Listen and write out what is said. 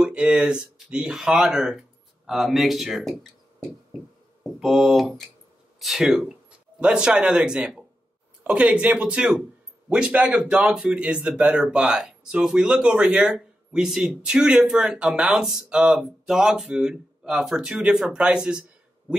Is the hotter mixture. Bowl 2. Let's try another example. Okay, example 2. Which bag of dog food is the better buy? So if we look over here, we see two different amounts of dog food for two different prices. We